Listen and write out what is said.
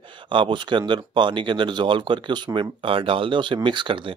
आप उसके अंदर पानी के अंदर डिज़ोल्व करके उसमें डाल दें, उसे मिक्स कर दें।